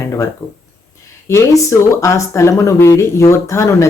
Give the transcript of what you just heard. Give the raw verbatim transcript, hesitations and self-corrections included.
వరకు. యేసు ఆ స్థలమును వీడి యొర్దాను.